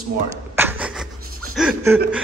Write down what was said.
More.